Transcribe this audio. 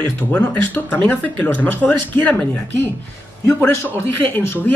Proyecto bueno, esto también hace que los demás jugadores quieran venir aquí. Yo por eso os dije en su día.